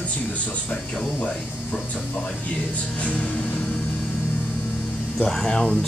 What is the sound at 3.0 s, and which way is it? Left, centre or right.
Speech, left.